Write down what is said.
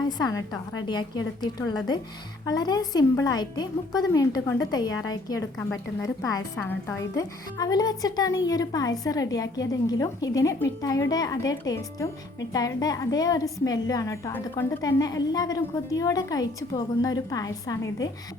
പായസമാണ് കേട്ടോ റെഡിയാക്കി എടുത്തിട്ടുള്ളത്. വളരെ സിമ്പിളായിട്ട് 30 മിനിറ്റ് കൊണ്ട് തയ്യാറാക്കി എടുക്കാൻ പറ്റുന്ന ഒരു പായസമാണ് കേട്ടോ ഇത്. അവൽ വെച്ചിട്ടാണ് ഈ ഒരു പായസം റെഡിയാക്കിയതെങ്കിലും ഇതിന് മിഠായിയുടെ അതേ ടേസ്റ്റും മിഠായിയുടെ അതേ ഒരു സ്മെല്ലും ആണ് കേട്ടോ. അതുകൊണ്ട് തന്നെ എല്ലാവരും കൊതിയോടെ കഴിച്ചു പോകുന്ന ഒരു പായസമാണിത്.